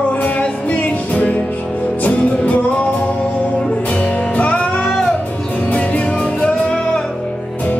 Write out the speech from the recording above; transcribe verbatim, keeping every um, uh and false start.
Has me drenched to the bone. Oh, when you love.